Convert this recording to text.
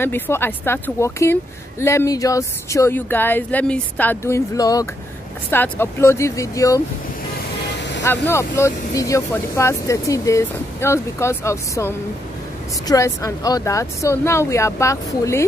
And before I start working, let me just show you guys, let me start doing vlog, start uploading video. I've not uploaded video for the past 13 days just because of some stress and all that. So now we are back fully.